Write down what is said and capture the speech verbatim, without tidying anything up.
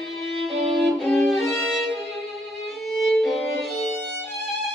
(no speech)